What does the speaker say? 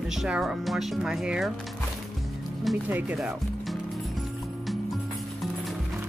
In the shower, I'm washing my hair. Let me take it out.